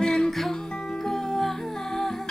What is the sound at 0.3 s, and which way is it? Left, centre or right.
Music, centre.